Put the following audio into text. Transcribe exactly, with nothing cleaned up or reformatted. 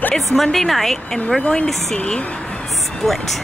It's Monday night and we're going to see Split.